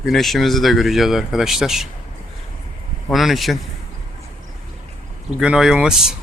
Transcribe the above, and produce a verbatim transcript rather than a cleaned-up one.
Güneşimizi de göreceğiz arkadaşlar. Onun için bugün ayımız.